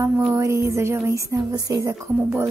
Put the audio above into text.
Amores, hoje eu vou ensinar vocês a como